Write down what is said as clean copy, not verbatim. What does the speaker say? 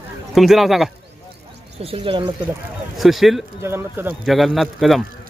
तुमचं नाव सांगा. सुशील जगन्नाथ कदम. सुशील जगन्नाथ कदम. जगन्नाथ कदम.